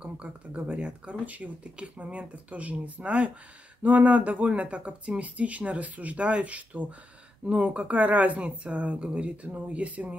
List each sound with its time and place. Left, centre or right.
0.0 s speech: right
1.2 s speech: right
3.8 s speech: right